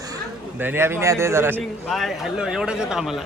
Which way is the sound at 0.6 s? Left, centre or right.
Centre.